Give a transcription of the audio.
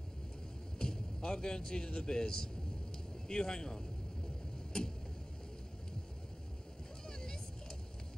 I'll go and see to the beers. You hang on. Come on, let's get.